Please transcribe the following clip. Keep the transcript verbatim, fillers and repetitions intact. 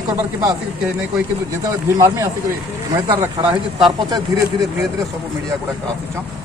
କରବାର କିମ୍ବା ଆସିକି କେହି ନାଇଁ କହି, କିନ୍ତୁ ଯେତେବେଳେ ଭୀମ ଆର୍ମି ଆସିକରି ମଇଦାନରେ ଖଡ଼ା ହେଇଛି, ତାର ପଛେ ଧୀରେ ଧୀରେ ଧୀରେ ଧୀରେ ସବୁ ମିଡ଼ିଆ ଗୁଡ଼ାକ ଆସିଛନ୍।